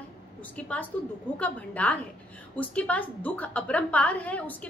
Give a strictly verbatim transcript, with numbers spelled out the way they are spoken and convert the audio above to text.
उसके पास तो दुखों का भंडार है, उसके पास दुख अपरंपार है, उसके।